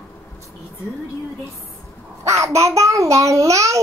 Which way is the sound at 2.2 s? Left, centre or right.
Right.